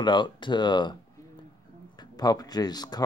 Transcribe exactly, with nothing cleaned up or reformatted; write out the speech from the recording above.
Out to Papa J's car.